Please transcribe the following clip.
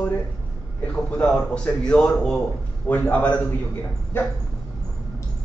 El computador o servidor o el aparato que yo quiera. ¿Ya?